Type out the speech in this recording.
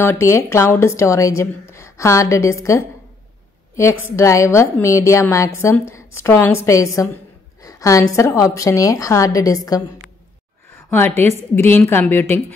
Not a cloud storage? Hard disk, X drive, media max, strong space. Answer option A, hard disk. What is green computing?